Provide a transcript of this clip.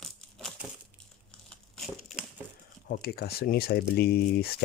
Okey, kasut ni saya beli.